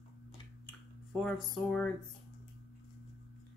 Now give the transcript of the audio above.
Four of Swords.